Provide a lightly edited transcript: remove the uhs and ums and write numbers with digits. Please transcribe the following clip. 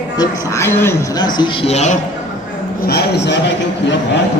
เป็นสายเลยด้านสีเขียว ใช้สายไฟเขียวๆขอให้